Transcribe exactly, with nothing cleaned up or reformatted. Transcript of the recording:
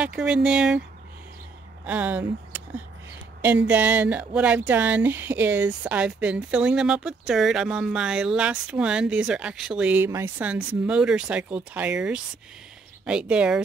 In there. Um, and then what I've done is I've been filling them up with dirt. I'm on my last one. These are actually my son's motorcycle tires right there.